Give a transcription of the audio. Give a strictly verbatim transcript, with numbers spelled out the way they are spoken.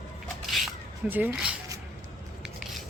যে।